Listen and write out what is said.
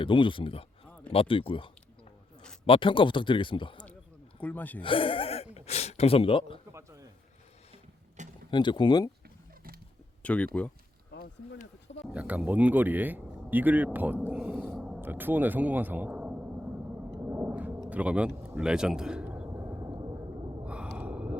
너무 좋습니다. 맛도 있고요. 맛 평가 부탁드리겠습니다. 꿀맛이에요. 감사합니다. 현재 공은 저기 있고요. 약간 먼 거리에 이글 펫. Two on에 성공한 상황. 들어가면 레전드.